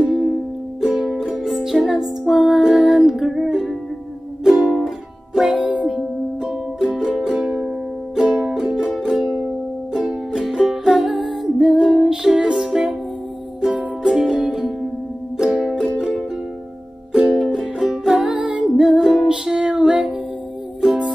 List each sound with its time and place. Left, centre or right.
0.1 s music: centre
5.7 s music: centre
8.9 s music: centre
17.1 s music: centre
17.4 s music: centre
18.0 s music: centre
20.8 s music: centre